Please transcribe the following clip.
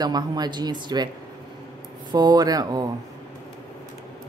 Dá uma arrumadinha se estiver fora, ó.